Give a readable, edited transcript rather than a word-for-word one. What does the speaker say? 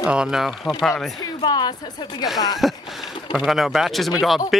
Oh no, apparently. 2 bars, let's hope we get back. We've got no batteries and we've got a